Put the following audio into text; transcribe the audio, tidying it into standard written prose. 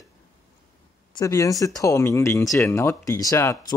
这边是透明零件，然后底下。